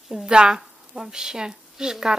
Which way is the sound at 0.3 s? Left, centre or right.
Right.